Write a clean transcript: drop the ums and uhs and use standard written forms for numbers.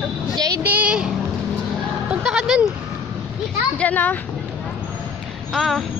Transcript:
JD! Punta ka dun. Dito? Diyan ah. Ah.